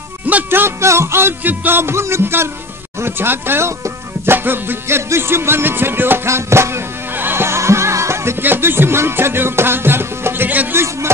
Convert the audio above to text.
مٿان پيو اوچتو منڪر. هن ڇا ڪيو؟ چئي ٿو ڌڪي دشمن ڇڏيو کاندر، ڌڪي دشمن ڇڏيو کاندر، ڌڪي دشمن.